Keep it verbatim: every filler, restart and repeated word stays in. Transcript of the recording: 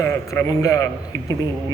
క్రమంగా ఇప్పుడు.